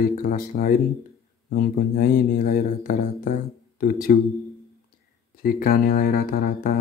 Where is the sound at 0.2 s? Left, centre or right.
Left.